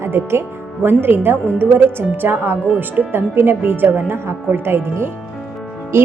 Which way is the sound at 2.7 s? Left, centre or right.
Right.